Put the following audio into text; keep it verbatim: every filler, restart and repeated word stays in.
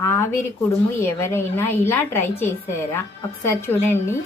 ఆవిరి కుడుము ఎవరైనా ఇలా ట్రై చేశారా? ఒకసారి చూడండి.